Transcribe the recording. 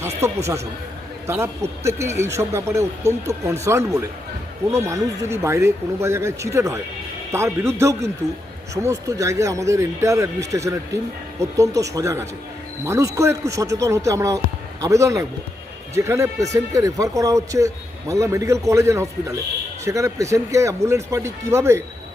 স্বাস্থ্য প্রশাসন, তারা প্রত্যেকেই এইসব ব্যাপারে অত্যন্ত কনসার্ন বলে কোনো মানুষ যদি বাইরে কোনো বা জায়গায় চিটেড হয়, তার বিরুদ্ধেও কিন্তু সমস্ত জায়গায় আমাদের এন্টায়ার অ্যাডমিনিস্ট্রেশনের টিম অত্যন্ত সজাগ আছে। মানুষকেও একটু সচেতন হতে আমরা আবেদন রাখবো। যেখানে পেশেন্টকে রেফার করা হচ্ছে মালদা medical college and হসপিটালে, সেখানে পেশেন্টকে অ্যাম্বুলেন্স পার্টি কীভাবে